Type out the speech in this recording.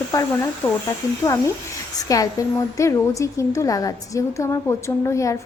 পারবো না, তো ওটা কিন্তু আমি স্ক্যাল্পের মধ্যে রোজই কিন্তু লাগাচ্ছি। যেহেতু আমার প্রচণ্ড হেয়ার।